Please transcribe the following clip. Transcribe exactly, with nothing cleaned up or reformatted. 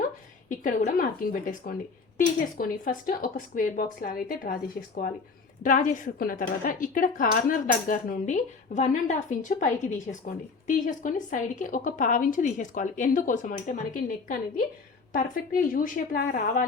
ఇక్కడ కూడా మార్కింగ్ పెట్టేసుకోండి. తీసేసుకొని ఫస్ట్ ఒక స్క్వేర్ బాక్స్ లాగా అయితే డ్రా చేసేసుకోవాలి. డ్రా చేసుకున్న తర్వాత ఇక్కడ కార్నర్ దగ్గర నుండి one and half inch పైకి తీసేసుకోండి. తీసేసుకొని సైడ్కి ఒక పావించు తీసేసుకోవాలి. ఎందుకోసం అంటే మనకి నెక్ అనేది పర్ఫెక్ట్గా యూ షేప్ లాగా రావాలి.